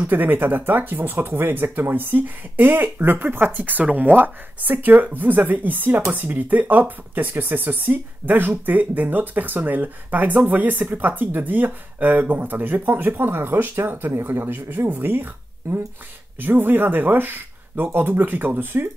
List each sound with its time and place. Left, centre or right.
0.0 s speech: right
15.7 s speech: right
16.3 s speech: right